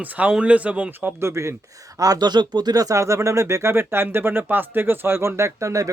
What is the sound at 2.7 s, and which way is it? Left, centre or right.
Speech, right.